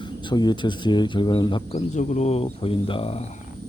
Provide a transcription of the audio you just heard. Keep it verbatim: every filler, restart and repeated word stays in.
초기 테스트의 결과는 낙관적으로 보인다.